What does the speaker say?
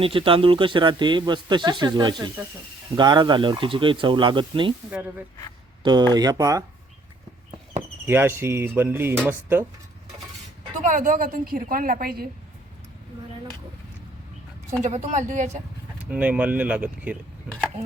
चे तांदूळ कसे राहते, बस तशी शिजवायची. तसं. गारा झाल्यावर तिची काही चव लागत नाही. बरोबर. तर ह्या पहा, ह्या अशी बनली मस्त. तुम्हाला दोघातून खीर कोणाला पाहिजे? मला नको. संजय, तुम्हाला देऊ याच्या? नाही, मला नाही लागत खीर.